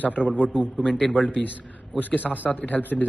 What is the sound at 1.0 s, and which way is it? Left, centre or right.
Speech, left.